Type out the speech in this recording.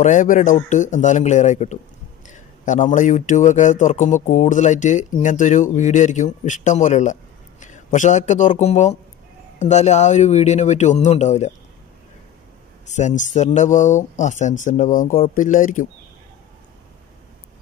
കുറേ പേര് ഡൗട്ട് എന്തായാലും ക്ലിയർ ആയി കിട്ടും. കാരണം നമ്മളെ യൂട്യൂബൊക്കെ തുറക്കുമ്പോൾ കൂടുതലായിട്ട് ഇങ്ങനത്തെ ഒരു വീഡിയോ ആയിരിക്കും ഇഷ്ടം പോലെയുള്ള. പക്ഷെ അതൊക്കെ തുറക്കുമ്പോൾ എന്തായാലും ആ ഒരു വീഡിയോനെ പറ്റി ഒന്നും ഉണ്ടാവില്ല. സെൻസറിന്റെ ഭാഗം കുഴപ്പമില്ലായിരിക്കും.